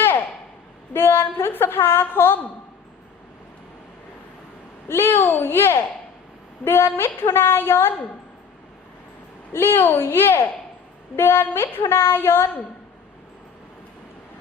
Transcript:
เดือนพฤษภาคม 六月 เดือนมิถุนายน 六月 เดือนมิถุนายน。